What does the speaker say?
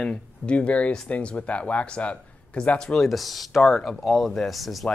Do various things with that WaxUp, because that's really the start of all of this, is